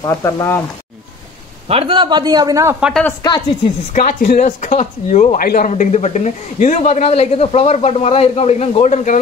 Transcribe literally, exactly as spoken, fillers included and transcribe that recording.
பார்த்தரலாம். அடுத்ததா பாத்தீங்க அப்படின்னா butter Scotch, Scotch இல்ல ஸ்காட்ச், ஐயோ வாயில வர மாட்டேங்குது பட்டுன்னு. இதுவும் பாத்தீங்கன்னா லைக் வந்து ஃப்ளவர் பாட்டு மாதிரி தான் இருக்கும் அப்படின்னா கோல்டன் கலர்.